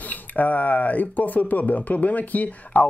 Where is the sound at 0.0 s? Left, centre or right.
Left.